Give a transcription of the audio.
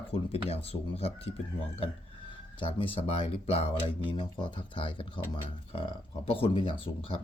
คุณเป็นอย่างสูงนะครับ ที่เป็นห่วงกัน อาจารย์ไม่สบายหรือเปล่าอะไรอย่างนี้เนาะก็ทักทายกันเข้ามาครับขอบพระคุณเป็นอย่างสูงครับ